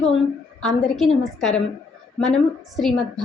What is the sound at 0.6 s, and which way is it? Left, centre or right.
A woman's voice, centre.